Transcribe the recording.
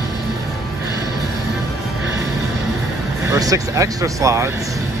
Or 6 extra slots.